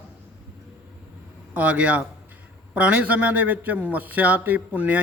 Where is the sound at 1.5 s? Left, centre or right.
Centre.